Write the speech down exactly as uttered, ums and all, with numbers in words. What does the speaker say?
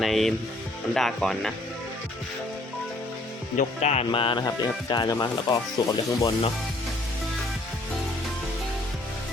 ใน Honda ก่อนนะ ยกก้านมานะครับนี่ครับก้านจะมาแล้วก็สวมจากข้างบนเนาะ